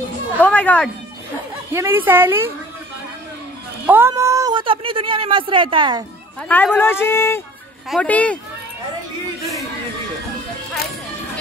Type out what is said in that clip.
Oh my God, ये मेरी सहेली ओमो, वो तो अपनी दुनिया में मस्त रहता है। हाय बोलो जी मोटी।